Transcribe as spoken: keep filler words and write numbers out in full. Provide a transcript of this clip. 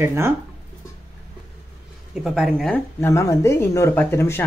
இப்போ பாருங்க, நம்ம வந்து இன்னொரு பத்து நிமிஷம்.